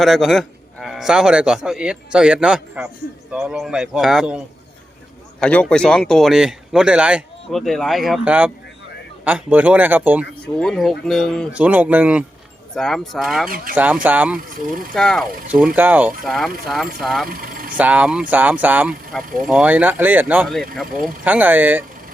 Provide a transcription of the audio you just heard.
ท่าใดก่อนเฮ้ย สาวเท่าใดก่อน 21 21เนาะ ครับต่อรองได้พร้อม ครับ ส่ง ถ้ายกไปสองตัวนี่ลดได้หลาย รถได้หลายครับ ครับอ่ะเบอร์โทรนะครับผม 061 061 33 33 09 09 333 333 ครับผม หอยนะเลดเนาะ เลขครับผม ทั้งไอ้